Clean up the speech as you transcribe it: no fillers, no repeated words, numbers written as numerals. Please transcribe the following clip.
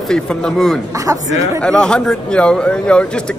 From the moon. Absolutely. And 100, just to